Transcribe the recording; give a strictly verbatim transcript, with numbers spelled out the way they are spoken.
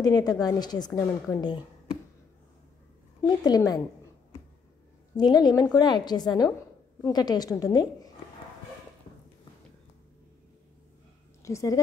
పుదీనాతో garnish చేసుకున్నాం అనుకోండి with lemon. దీనిలో లెమన్ కూడా యాడ్ చేశాను, ఇంకా టేస్ట్ ఉంటుంది. చూసారుగా.